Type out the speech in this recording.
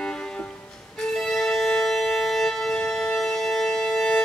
(no speech)